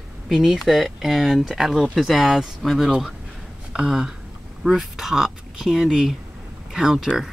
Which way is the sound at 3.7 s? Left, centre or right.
Centre.